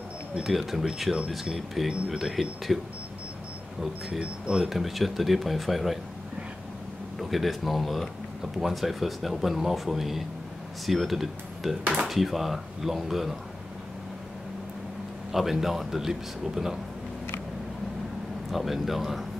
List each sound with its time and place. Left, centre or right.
0.4 s speech: centre
3.8 s speech: centre
7.2 s speech: centre
15.3 s speech: centre
18.5 s speech: centre